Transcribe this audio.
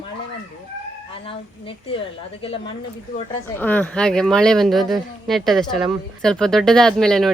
ಮಳೆ ಬಂದು ನಾವು ನೆಟ್ಟಿರಲ್ಲ, ಅದಕ್ಕೆಲ್ಲ ಮಣ್ಣು ಬಿದ್ದು ಒಟ್ರಾಸಿ. ಹಾಗೆ ಮಳೆ ಬಂದು ಅದು ನೆಟ್ಟದಷ್ಟಲ್ಲ, ಸ್ವಲ್ಪ ದೊಡ್ಡದಾದ್ಮೇಲೆ ನೋಡಿ.